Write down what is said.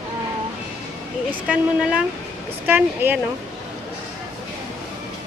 I-scan mo na lang. Scan, ayan oh.